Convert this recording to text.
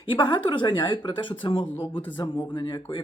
І багато розганяють про те, що це могло бути замовлення.